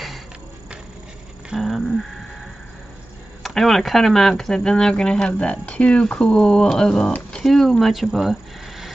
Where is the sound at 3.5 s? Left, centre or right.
Centre.